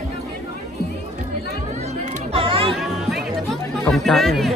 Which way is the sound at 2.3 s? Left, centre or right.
Right.